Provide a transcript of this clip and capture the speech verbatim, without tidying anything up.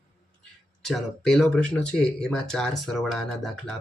ચાલો, પહેલો પ્રશ્ન છે, એમાં ચાર સરવાળાના દાખલા.